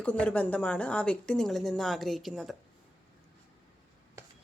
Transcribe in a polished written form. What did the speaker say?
ഒരു ബന്ധമാണ് ആ വ്യക്തി നിങ്ങളിൽ നിന്ന് ആഗ്രഹിക്കുന്നത്.